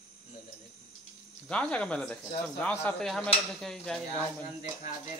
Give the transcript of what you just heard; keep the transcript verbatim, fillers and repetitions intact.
मेला देखे। गांव जाके मेला देखे, सब गांव साथ यहाँ मेला देखे जाके गांव में। देखा दे।